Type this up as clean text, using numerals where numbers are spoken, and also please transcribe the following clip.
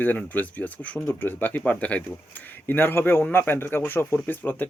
ডিজাইনের dress viewers, খুব সুন্দর ড্রেস। বাকি পার্ট দেখাই দিব। ইনার হবে ওন্না, প্যান্টের কাপড় সহ 4 পিস প্রত্যেক।